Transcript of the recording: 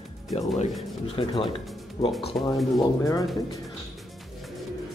The other leg. I'm just going to kind of like rock climb along there, I think.